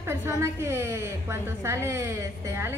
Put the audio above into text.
Persona que cuando sale Alex.